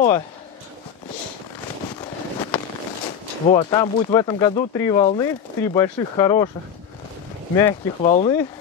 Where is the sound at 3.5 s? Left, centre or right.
Centre.